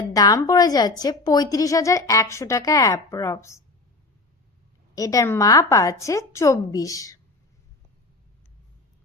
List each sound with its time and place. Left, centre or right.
0.1 s a woman's voice: centre
4.9 s a woman's voice: centre